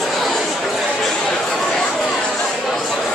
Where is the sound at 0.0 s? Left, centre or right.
Centre.